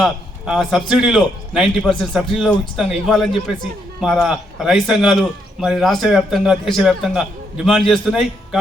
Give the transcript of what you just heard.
సబ్సిడీలో 90% సబ్సిడీలో ఉచితంగా ఇవ్వాలని చెప్పేసి మా రైతు సంఘాలు మరి రాష్ట్ర వ్యాప్తంగా, దేశవ్యాప్తంగా డిమాండ్ చేస్తున్నాయి.